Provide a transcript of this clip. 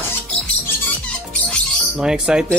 Mga excited.